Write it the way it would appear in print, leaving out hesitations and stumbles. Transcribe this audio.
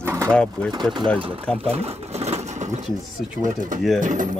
Zimbabwe Fertilizer Company, which is situated here in